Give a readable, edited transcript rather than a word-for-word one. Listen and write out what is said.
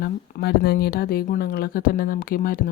മരുന്ന് കഞ്ഞിയുടെ അതേ ഗുണങ്ങളൊക്കെ തന്നെ നമുക്ക് ഈ മരുന്ന്.